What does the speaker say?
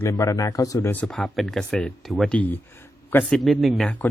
เรือนมรณะเข้าสู่เรือนสุภาพเป็นเกษตรถือว่าดี กระซิบนิดนึงนะคน